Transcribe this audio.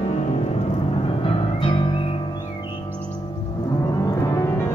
(no speech)